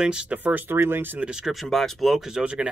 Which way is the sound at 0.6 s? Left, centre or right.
Right.